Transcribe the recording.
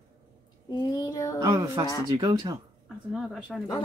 Needle. However fast did you go, Tel? I don't know, I got a shiny.